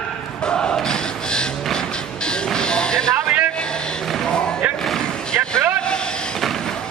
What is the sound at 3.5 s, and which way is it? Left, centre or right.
Vehicle, left.